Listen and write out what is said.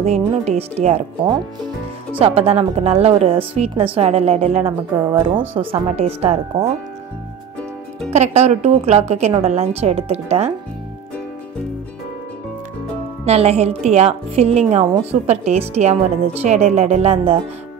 இன்னும் டேஸ்டியாக இருக்கும். ஸோ அப்போ தான் நமக்கு நல்ல ஒரு ஸ்வீட்னஸும் இடையில இடையில நமக்கு வரும். ஸோ செம்ம டேஸ்ட்டாக இருக்கும். கரெக்டாக ஒரு 2 o'clock என்னோடய லஞ்ச் எடுத்துக்கிட்டேன். நல்ல ஹெல்த்தியாக ஃபில்லிங்காகவும் சூப்பர் டேஸ்டியாகவும் இருந்துச்சு. இடையில இடையில அந்த